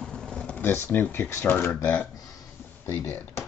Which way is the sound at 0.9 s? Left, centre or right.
Left.